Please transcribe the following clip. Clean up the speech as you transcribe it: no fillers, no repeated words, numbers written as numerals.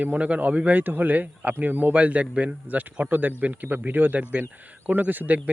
মনে করেন অবিবাহিত হলে আপনি মোবাইল দেখবেন, জাস্ট ফটো দেখবেন কিংবা ভিডিও দেখবেন, কোনো কিছু দেখবেন।